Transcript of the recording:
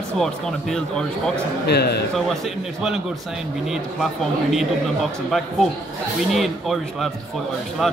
That's what's going to build Irish boxing. Yeah. So we're sitting, it's well and good saying we need the platform, we need Dublin boxing back, but we need Irish lads to fight Irish lads.